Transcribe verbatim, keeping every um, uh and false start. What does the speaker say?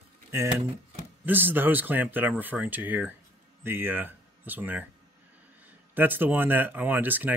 And this is the hose clamp that I'm referring to here, the uh, this one there. That's the one that I want to disconnect.